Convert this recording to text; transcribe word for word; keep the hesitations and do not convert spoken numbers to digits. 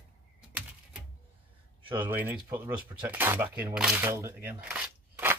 Shows where you need to put the rust protection back in when you build it again.